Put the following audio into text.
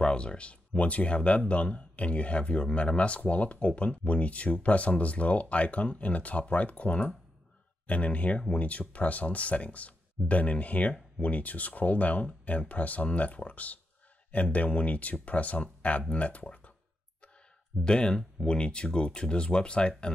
Browsers. Once you have that done and you have your MetaMask wallet open, we need to press on this little icon in the top right corner. And in here, we need to press on settings. Then in here, we need to scroll down and press on networks. And then we need to press on add network. Then we need to go to this website and